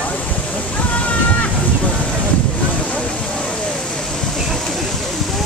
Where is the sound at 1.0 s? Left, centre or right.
Left.